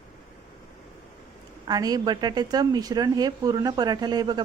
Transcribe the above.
आणि बटाट्याचं मिश्रण हे पूर्ण पराठ्याला हे बघा.